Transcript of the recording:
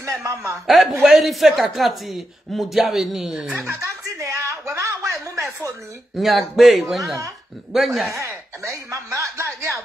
Mama. E bu we ri fake account mudia we ni. Fake account ne a, we ma we mu me phone ni. Nya gbe, we nya. We nya. Me mama, like, yeah.